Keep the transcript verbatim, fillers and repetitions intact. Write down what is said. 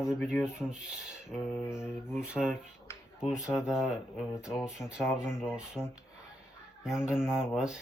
Biliyorsunuz e, Bursa Bursa'da evet olsun, Trabzon'da olsun yangınlar var.